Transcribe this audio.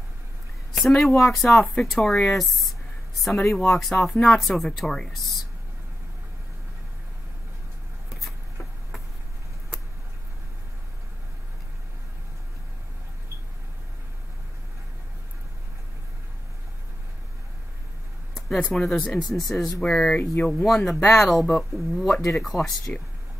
Somebody walks off victorious. Somebody walks off not so victorious. That's one of those instances where you won the battle, but what did it cost you?